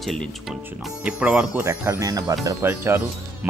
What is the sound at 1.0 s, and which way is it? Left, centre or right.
Speech, centre.